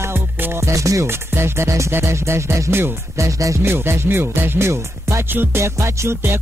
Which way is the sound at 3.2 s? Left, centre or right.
Right.